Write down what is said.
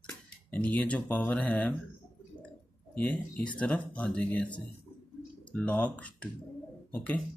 यानी ये जो पावर है ये इस तरफ आ जाएगी ऐसे log 2, okay.